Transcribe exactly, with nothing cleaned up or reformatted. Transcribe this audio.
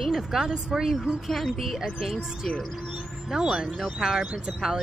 If God is for you, who can be against you? No one, no power, principality.